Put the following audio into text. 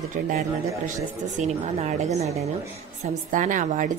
ചെയ്തിട്ടുണ്ടായിരുന്നത് പ്രശസ്ത സിനിമ നാടക നടനും സംസ്ഥാന അവാർഡ്.